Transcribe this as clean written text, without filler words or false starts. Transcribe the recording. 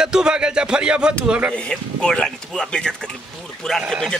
तू भागल जा फरिया भ तू हमरा। गोर लागै छै बुआ, बेइज्जत कर बूढ़ पुरान के बेइज्जत।